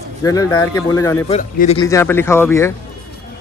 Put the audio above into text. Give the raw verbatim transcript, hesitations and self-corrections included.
General Dyer के बोले जाने पर। ये देख लीजिए यहाँ पे लिखा हुआ भी है।